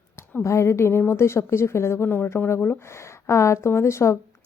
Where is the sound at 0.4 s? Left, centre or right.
Left.